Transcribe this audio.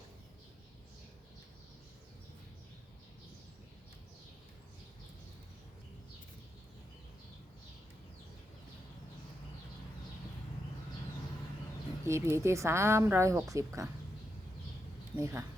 EP ที่360ค่ะ นี่ค่ะ